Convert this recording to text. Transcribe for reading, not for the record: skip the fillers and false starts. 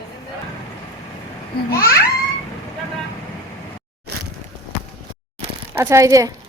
আচ্ছা, এই যে।